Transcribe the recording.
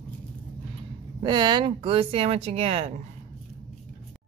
Then glue sandwich again.